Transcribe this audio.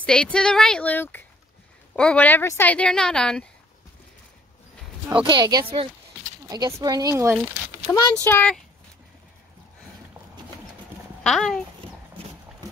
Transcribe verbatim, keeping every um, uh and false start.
Stay to the right, Luke. Or whatever side they're not on. Okay, I guess we're I guess we're in England. Come on, Shar. Hi.